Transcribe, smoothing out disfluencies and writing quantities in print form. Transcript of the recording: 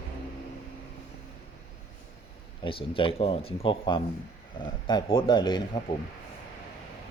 ใครสนใจก็ทิ้งข้อความ ใต้โพสต์ได้เลยนะครับผม